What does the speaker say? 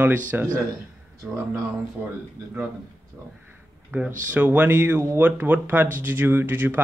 Knowledge test. Yeah. So I'm now on for the driving. So good. So when you what part did you pass?